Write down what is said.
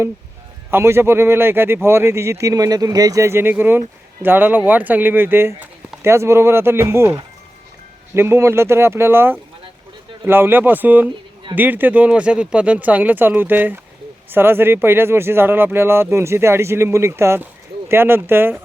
अमावस्या पौर्णिमेला एखादी फवारणी तिची 3 महिन्यातून घ्यायची आहे, जेणेकरून झाडाला वाढ चांगली मिळते. त्याचबरोबर आता लिंबू लिंबू म्हटलं तर आपल्याला लावल्यापासून 1.5 ते 2 वर्षात उत्पादन चांगलं चालू होतं आहे. सरासरी पहिल्याच वर्षी झाडाला आपल्याला 200 ते 250 लिंबू निघतात. त्यानंतर.